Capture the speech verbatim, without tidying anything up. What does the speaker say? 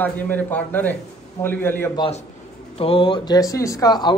ये मेरे पार्टनर हैं मौलवी अली अब्बास। तो जैसे ही इसका।